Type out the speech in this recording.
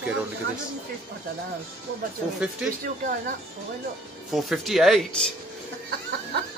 Get on, look at this. 150, I don't know. What am I doing? 450? We're still going up, boy, look. 458.